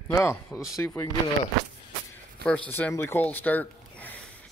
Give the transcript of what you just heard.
Now, let's see if we can get a first assembly cold start.